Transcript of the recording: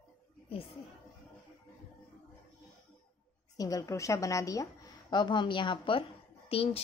ऐसे single crochet बना दिया। अब हम यहाँ पर 3